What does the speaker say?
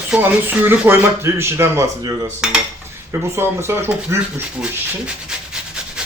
Soğanın suyunu koymak gibi bir şeyden bahsediyoruz aslında. Ve bu soğan mesela çok büyükmüş bu iş için.